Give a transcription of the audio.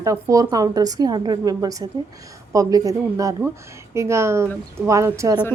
4 కౌంటర్స్కి 100 members అయితే public అయితే ఉన్నారు. ఇంకా వాళ్ళు వచ్చే వరకు.